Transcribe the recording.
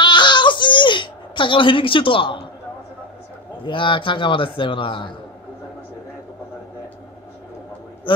惜しい。香川ヘディングシュート。いやー、香川ですね、今のは。